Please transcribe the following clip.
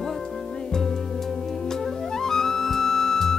What